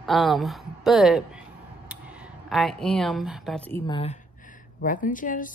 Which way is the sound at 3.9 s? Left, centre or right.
Centre.